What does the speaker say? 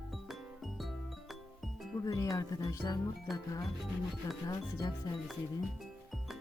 Bu böreği arkadaşlar mutlaka mutlaka sıcak servis edin.